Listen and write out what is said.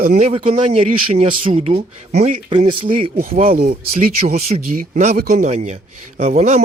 Невиконання рішення суду, ми принесли ухвалу слідчого судді на виконання. Вона